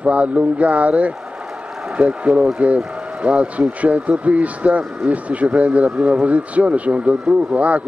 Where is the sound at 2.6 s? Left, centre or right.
Right.